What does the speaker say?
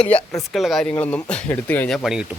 വലിയ റിസ്ക്കുള്ള കാര്യങ്ങളൊന്നും എടുത്തു കഴിഞ്ഞാൽ പണി കിട്ടും.